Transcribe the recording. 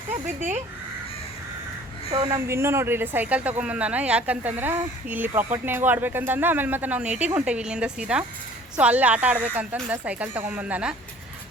ಬಿದ್ದಿ. So ನಮ್ಮ win ನೋಡ್ರಿ, ಇಲ್ಲಿ ಸೈಕಲ್ ತೊಗೊಂಬಂದಾನ. ಯಾಕಂತಂದ್ರೆ ಇಲ್ಲಿ ಪ್ರಾಪರ್ಟಿನಾಗೂ ಆಡ್ಬೇಕಂತಂದ, ಆಮೇಲೆ ಮತ್ತೆ ನಾವು ನೇಟಿಗೆ ಹೊಂಟೇವಿ ಇಲ್ಲಿಂದ ಸೀದಾ. ಸೊ ಅಲ್ಲಿ ಆಟ ಆಡ್ಬೇಕಂತಂದು ಸೈಕಲ್ ತೊಗೊಂಬಂದಾನ.